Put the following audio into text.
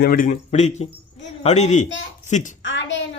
ഇവിടെ ഇരുന്ന്, ഇവിടെ ഇരിക്ക്, അവിടെ ഇരി, സിറ്റ്.